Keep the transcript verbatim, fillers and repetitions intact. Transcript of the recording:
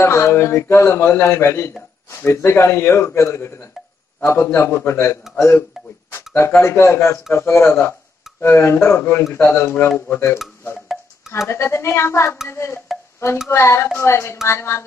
വിൽക്കാനുള്ള മുതലാണെങ്കിൽ വിലയില്ല. വെറ്റിലേക്കാണെങ്കിൽ ഏഴ് റുപ്യ കിട്ടുന്നത്, നാൽപ്പത്തഞ്ച് അമ്പത് റുപ്യ ഉണ്ടായിരുന്നു, അത് പോയി. തക്കാളിക്ക് കർഷകർ അതാ രണ്ടര റുപ്യ പോലും കിട്ടാതെ മുഴുവൻ കൊണ്ടേ. അതൊക്കെ തന്നെ ഞാൻ പറഞ്ഞത്. ഇപ്പൊ എനിക്ക് വേറെ വരുമാന മാർഗം.